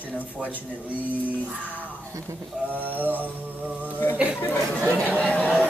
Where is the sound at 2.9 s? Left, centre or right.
Right.